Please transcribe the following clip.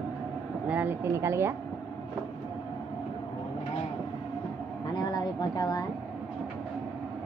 मेरा लिट्टी निकल गया। खाने वाला भी पहुंचा हुआ है।